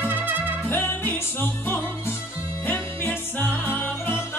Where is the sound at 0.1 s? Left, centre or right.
Right.